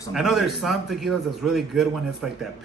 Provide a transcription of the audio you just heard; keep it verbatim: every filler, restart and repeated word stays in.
I know there's some tequilas that's really good when it's like that.